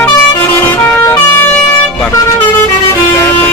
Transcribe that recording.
Ada Tuban. Dan saya.